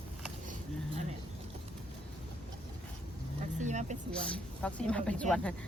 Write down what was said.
ผักชีมาเป็นสวน ผักชีมาเป็นสวน